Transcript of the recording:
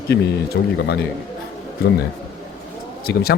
느낌이 저기가 많이 그렇네. 지금.